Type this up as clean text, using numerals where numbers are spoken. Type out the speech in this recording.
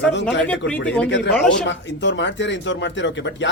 ನನಗೆ ಪ್ರೀತಿ ಒಂದು ಇಂಥವ್ರು ಮಾಡ್ತೀರಾ, ಇಂಥವ್ರು ಮಾಡ್ತೀರಾ, ಓಕೆ, ಬಟ್.